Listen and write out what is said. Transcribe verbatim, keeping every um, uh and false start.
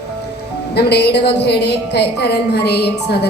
നമ്മുടെ ഇടവകയുടെ കൈക്കാരന്മാരെയും സാദരം.